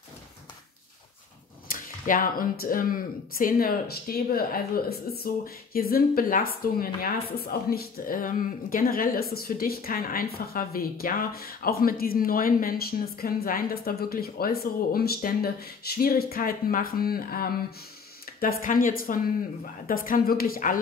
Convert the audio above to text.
Ja, und 10 der Stäbe, also es ist so, hier sind Belastungen, ja, es ist auch nicht, generell ist es für dich kein einfacher Weg, ja, auch mit diesem neuen Menschen, es können sein, dass da wirklich äußere Umstände Schwierigkeiten machen, das kann wirklich